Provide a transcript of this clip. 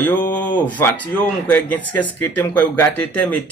Yo vant yo, m kwè gen ti kès kreten, m kwè yo grate tè mete.